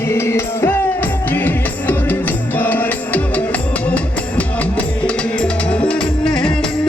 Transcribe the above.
തന്നെ.